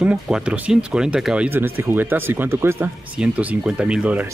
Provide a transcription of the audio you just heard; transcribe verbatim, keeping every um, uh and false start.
cuatrocientos cuarenta caballitos en este juguetazo. ¿Y cuánto cuesta? ciento cincuenta mil dólares.